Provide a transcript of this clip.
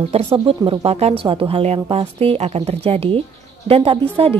Tersebut merupakan suatu hal yang pasti akan terjadi dan tak bisa.